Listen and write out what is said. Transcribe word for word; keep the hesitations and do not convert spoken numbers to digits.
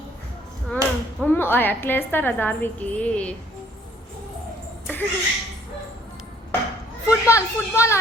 అమ్మ, అట్లా వేస్తారా దార్వికి? Football, football.